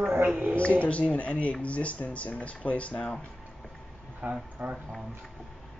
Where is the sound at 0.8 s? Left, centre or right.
Left.